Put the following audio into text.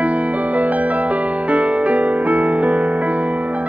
(no speech)